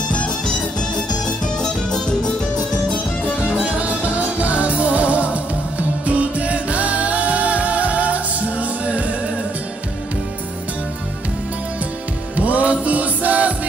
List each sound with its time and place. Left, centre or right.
0.7 s music: centre
3.3 s music: left
3.6 s music: right
12.4 s music: right